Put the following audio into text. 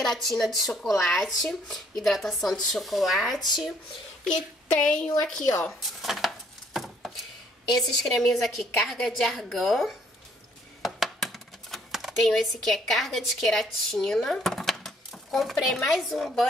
Queratina de chocolate, hidratação de chocolate. E tenho aqui, ó, esses creminhos aqui, carga de argan. Tenho esse que é carga de queratina. Comprei mais um.